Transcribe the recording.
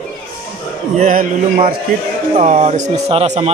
ये है लुलु मार्केट और इसमें सारा सामान।